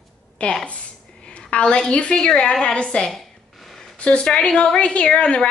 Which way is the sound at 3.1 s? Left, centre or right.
Centre.